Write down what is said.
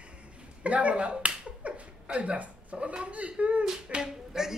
Yaa ma laal ay das sama doom ji.